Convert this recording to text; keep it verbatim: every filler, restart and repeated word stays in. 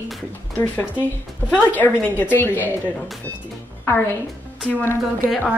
three fifty? I feel like everything gets Bake it. preheated on fifty. All right, do you wanna go get our